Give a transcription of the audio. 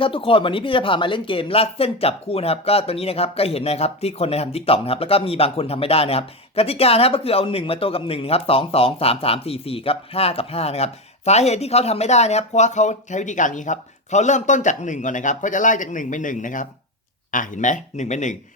ครับทุกคนวันนี้พี่จะพามาเล่นเกมลากเส้นจับคู่นะครับก็ตัวนี้นะครับก็เห็นนะครับที่คนในทำ TikTok นะครับแล้วก็มีบางคนทำไม่ได้นะครับกติกานะครับก็คือเอา 1 มาตัวกับ1นะครับ2 2 3 3 4 4กับ5กับ5นะครับสาเหตุที่เขาทำไม่ได้นะครับเพราะว่าเขาใช้วิธีการนี้ครับเขาเริ่มต้นจาก1ก่อนนะครับเขาจะไล่จาก1ไป1นะครับ เห็นไหม1ไป1